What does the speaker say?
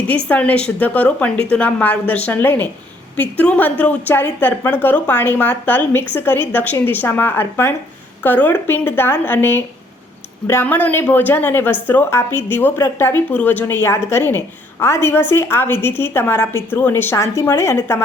વિધિ સ્થળને શુદ્ધ કરો. પંડિતોના માર્ગદર્શન લઈને પિતૃ મંત્રો ઉચ્ચારી તર્પણ કરો. પાણીમાં તલ મિક્સ કરી દક્ષિણ દિશામાં અર્પણ કરોડ પિંડદાન અને બ્રાહ્મણોને ભોજન અને વસ્ત્રો આપી દીવો પ્રગટાવી પૂર્વજોને યાદ કરીને આ દિવસે આ વિધિથી તમારા પિતૃઓને શાંતિ મળે અને તમારા.